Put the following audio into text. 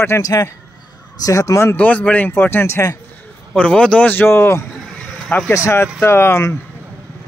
Important हैं, सेहतमंद दोस्त बड़े इम्पोर्टेंट हैं, और वो दोस्त जो आपके साथ।